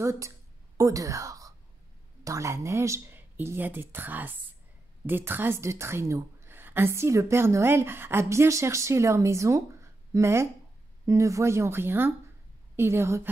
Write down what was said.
Saute au dehors. Dans la neige, il y a des traces, des traces de traîneaux. Ainsi, le Père Noël a bien cherché leur maison, mais, ne voyant rien, il est reparti.